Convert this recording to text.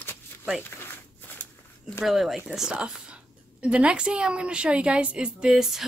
Like, really like this stuff. The next thing I'm going to show you guys is this